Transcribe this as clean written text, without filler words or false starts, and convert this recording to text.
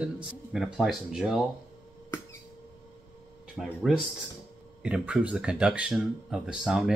I'm going to apply some gel to my wrist. It improves the conduction of the Sounil.